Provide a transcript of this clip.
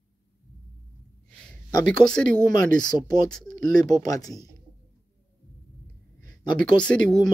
Na because say the woman dey support Labour Party. Na because say the woman.